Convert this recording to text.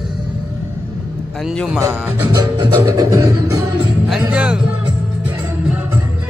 अंजू माँ, अंजू।